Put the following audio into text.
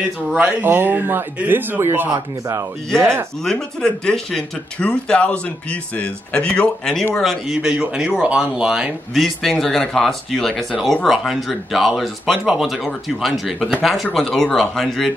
It's right here. Oh my, this is what you're talking about. Yes, limited edition to 2,000 pieces. If you go anywhere on eBay, you go anywhere online, these things are going to cost you, like I said, over $100. The SpongeBob one's like over 200, but the Patrick one's over 100.